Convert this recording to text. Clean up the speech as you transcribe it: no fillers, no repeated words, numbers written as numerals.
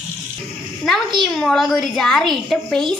നമുക്ക് ഈ മുളക് ഒരു ജാറിയിട്ട് പേസ്റ്റ്.